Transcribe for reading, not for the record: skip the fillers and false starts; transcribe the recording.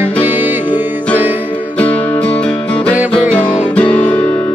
Easy, ramble on.